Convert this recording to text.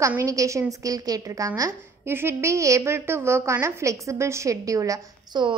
Communication skill கேட்டிருக்காங்க. You should be able to work on a flexible schedule. So.